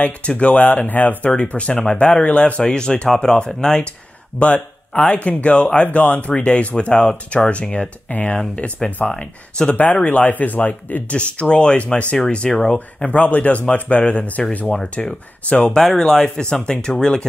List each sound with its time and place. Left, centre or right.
0.0 s speech: left
1.3 s speech: left
11.1 s speech: left
15.7 s speech: centre